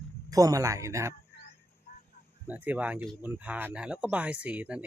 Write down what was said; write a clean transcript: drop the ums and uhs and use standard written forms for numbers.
พวงมาลัยนะครับ นะที่วางอยู่บนพานนะฮะแล้วก็บายสีนั่นเอง